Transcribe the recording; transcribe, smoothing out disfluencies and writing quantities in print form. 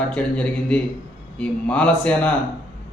చేయడం జరిగింది. ఈ మాలసేన.